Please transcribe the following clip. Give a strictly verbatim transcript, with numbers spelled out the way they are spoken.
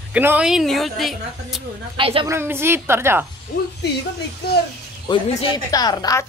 Kena ini ulti. Ay, siapa nama Minsitthar ja? Ulti kan flicker. Oi, Minsitthar.